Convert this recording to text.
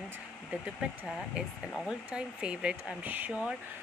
The dupatta is an all-time favorite. I'm sure.